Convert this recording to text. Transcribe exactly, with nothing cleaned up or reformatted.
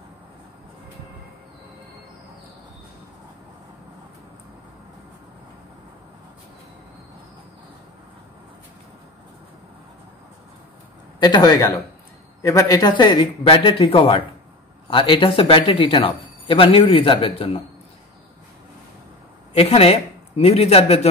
এটা হয়ে গেল। এবার এটা হচ্ছে bad date recovered আর এটা হচ্ছে bad date written of. এবার নিউ রিজার্ভের জন্য, এখানে নিউ রিজার্ভের জন্য।